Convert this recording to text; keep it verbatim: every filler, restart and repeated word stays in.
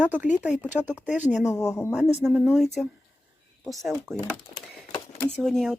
Початок літа і початок тижня нового у мене знаменується посилкою. І сьогодні я.